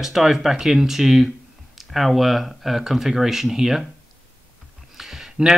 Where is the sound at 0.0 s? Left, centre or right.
Centre.